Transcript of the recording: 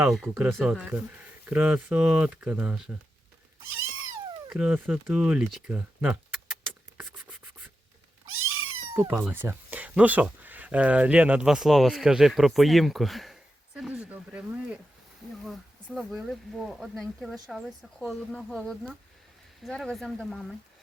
Красотка. Красотка наша. Красотулечка. На. Кс-кс-кс-кс. Попалася. Ну що, Лена, два слова скажи про поїмку. Все дуже добре. Ми його зловили, бо одненьке лишалося, холодно, голодно. Зараз веземо до мами.